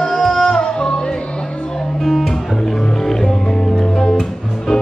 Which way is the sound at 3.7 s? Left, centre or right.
Left.